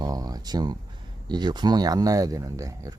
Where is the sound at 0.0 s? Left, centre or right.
Centre.